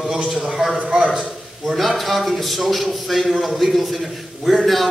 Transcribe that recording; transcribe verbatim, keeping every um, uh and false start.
Goes to the heart of hearts. We're not talking a social thing or a legal thing. We're now